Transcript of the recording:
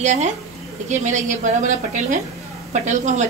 लिया है। देखिए मेरा ये बड़ा बड़ा पटल है, पटल को हम।